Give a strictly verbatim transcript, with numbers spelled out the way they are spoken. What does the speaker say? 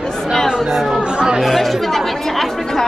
The smells. Yeah. Especially when they went to Africa.